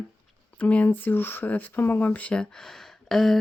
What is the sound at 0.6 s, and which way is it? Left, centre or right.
Speech, left.